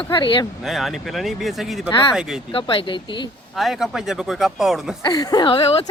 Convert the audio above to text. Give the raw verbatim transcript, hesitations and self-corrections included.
ખરી એમ. નહીં, આની પેલા નહીં બે સગી હતી, પણ કપાઈ ગઈ હતી. કપાઈ ગઈ હતી. આ એ કપાઈ જાય, કોઈ કાપવા વાળું નથી. હવે ઓછા.